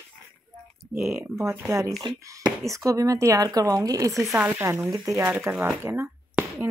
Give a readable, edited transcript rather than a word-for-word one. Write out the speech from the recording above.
ये बहुत प्यारी सी, इसको भी मैं तैयार करवाऊंगी, इसी साल पहनूंगी तैयार करवा के ना।